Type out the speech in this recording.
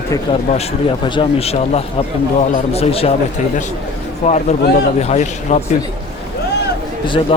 Tekrar başvuru yapacağım inşallah. Rabbim dualarımıza icabet eyler. Vardır bunda da bir hayır. Rabbim bize daha